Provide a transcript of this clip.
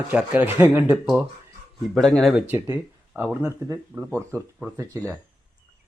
ചക്കരക്കിഴങ്ങുണ്ട് ഇപ്പോൾ ഇവിടെ ഇങ്ങനെ വെച്ചിട്ട് അവിടെ നിർത്തിയിട്ട് ഇവിടുന്ന് പുറത്ത് വെച്ചില്ലേ.